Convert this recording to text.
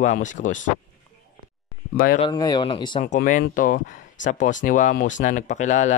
Whamos Cruz. Viral ngayon ang isang komento sa post ni Whamos na nagpakilala.